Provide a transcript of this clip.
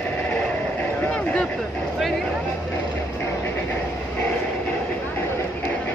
Guppe.